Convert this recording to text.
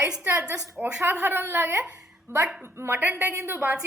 রাইসটা জাস্ট অসাধারণ লাগে, বাট মাটনটা কিন্তু বাঁচিয়ে।